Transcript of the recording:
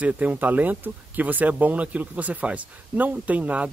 Tem um talento, que você é bom naquilo que você faz. Não tem nada.